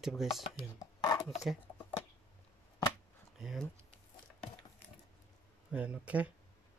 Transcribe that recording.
Guys. Ayan. Okay. Ayan. Ayan, okay.